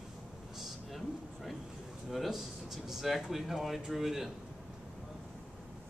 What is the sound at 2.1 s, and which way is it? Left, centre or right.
Speech, centre.